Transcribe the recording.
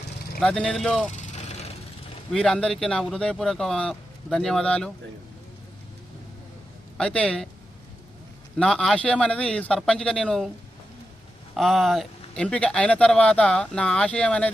ప్రతినిధులు, వీరందరికీ నా హృదయపూర్వక ధన్యవాదాలు. అయితే నా ఆశయం అనేది సర్పంచ్గా నేను ఎంపిక అయిన తర్వాత నా ఆశయం అనేది.